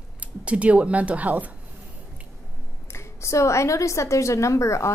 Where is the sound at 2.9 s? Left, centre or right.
Left.